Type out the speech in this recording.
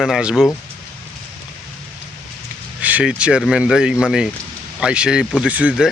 আসবো, সেই চেয়ারম্যানরাই মানে আইসে প্রতিশ্রুতি দেয়।